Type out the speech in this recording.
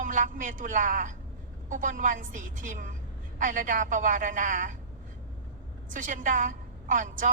มลักษณ์เมตุลา อุบลวรรณศรีทิม ไอรดาปวารณา สุเชนดาอ่อนจ้อ